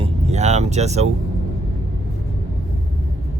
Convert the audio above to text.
ह्या आमच्या सौ.